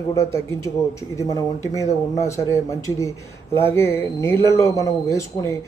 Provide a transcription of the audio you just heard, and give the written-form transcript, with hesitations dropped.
కూడా తగ్గించుకోవచ్చు. ఇది మన ఒంటి మీద ఉన్నా సరే మంచిది. అలాగే నీళ్ళల్లో మనం వేసుకుని.